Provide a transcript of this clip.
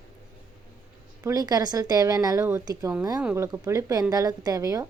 புளி கரைசல் தேவையான அளவு ஊற்றிக்கோங்க. உங்களுக்கு புளிப்பு எந்த அளவுக்கு தேவையோ.